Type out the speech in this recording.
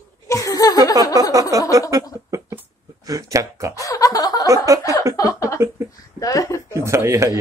却下。ダメですか？いやいや。